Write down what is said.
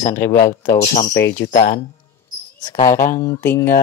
Ribu atau sampai jutaan. Sekarang tinggal.